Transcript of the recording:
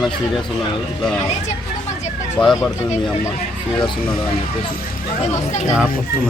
Serious ఉన్నాడు, ఇట్లా బాధపడుతుంది మీ అమ్మ, సీరియస్ ఉన్నాడు అని చెప్పేసి.